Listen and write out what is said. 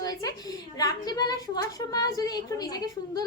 রয়েছে। রাত্রিবেলা শোয়ার সময় যদি একটু নিজেকে সুন্দর।